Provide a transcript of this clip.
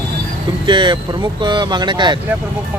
तुमचे प्रमुख मागण्या काय आहेत? आपल्या प्रमुख.